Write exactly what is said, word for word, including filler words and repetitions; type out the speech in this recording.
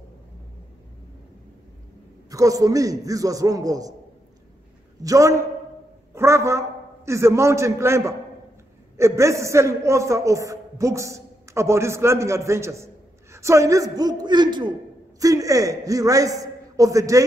Because for me, this was wrong goals. Jon Krakauer is a mountain climber, a best-selling author of books about his climbing adventures. So in his book, Into Thin Air, he writes of the day.